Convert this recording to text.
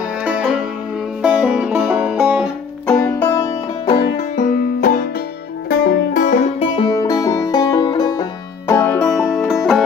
(no speech)